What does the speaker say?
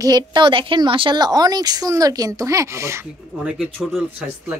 ঘেরটাও দেখেন মাশাআল্লাহ অনেক সুন্দর কিন্তু। হ্যাঁ, আবার অনেকে ছোট সাইজ লাগে।